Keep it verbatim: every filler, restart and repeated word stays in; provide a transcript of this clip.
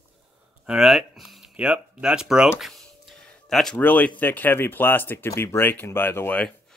All right, yep, that's broke. That's really thick, heavy plastic to be breaking, by the way.